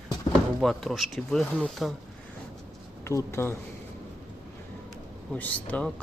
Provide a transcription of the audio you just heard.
Губа трошки вигнута. Тут ось так.